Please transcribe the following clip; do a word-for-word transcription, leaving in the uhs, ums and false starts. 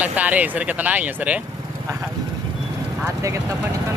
लगता अरे सर कितना ही है सर। हाथ दे के तब निकल।